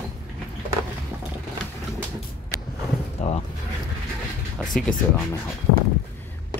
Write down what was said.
Abajo. Así que se va mejor.